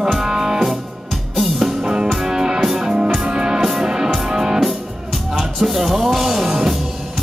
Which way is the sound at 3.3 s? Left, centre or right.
Right.